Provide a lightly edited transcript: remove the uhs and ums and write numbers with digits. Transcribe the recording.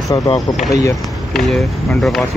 तो आपको पता ही है कि ये अंडरपास।